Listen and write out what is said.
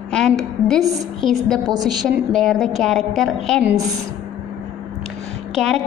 And this is the position where the character ends.